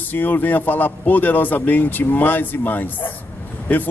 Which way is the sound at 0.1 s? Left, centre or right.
Left.